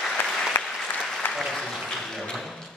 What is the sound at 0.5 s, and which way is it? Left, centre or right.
Applause, left.